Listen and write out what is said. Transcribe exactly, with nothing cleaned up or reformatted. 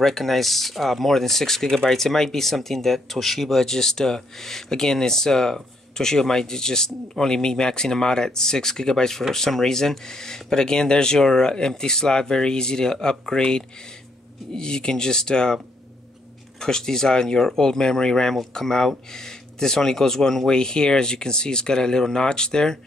Recognize uh, more than six gigabytes. It might be something that Toshiba just, uh, again, it's uh, Toshiba might just only be maxing them out at six gigabytes for some reason. But again, there's your uh, empty slot, very easy to upgrade. You can just uh, push these out and your old memory RAM will come out. This only goes one way here. As you can see, it's got a little notch there.